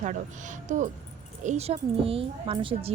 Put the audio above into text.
ছাড়ো। তো এইসব নিয়েই মানুষের।